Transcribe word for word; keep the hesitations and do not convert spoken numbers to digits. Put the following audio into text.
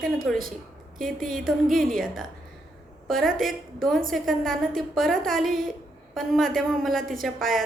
ना थोडीशी की ती इथून गेली. आता परत एक दोन सेकंदानं ती परत आली, पण मग तेव्हा मला तिच्या पायात.